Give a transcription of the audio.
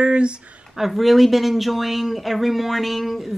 I've really been enjoying every morning.